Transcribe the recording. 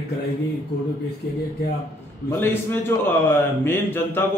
कराई गई, कोर्ट में पेश किया गया, क्या मतलब इसमें जो मेन जनता को।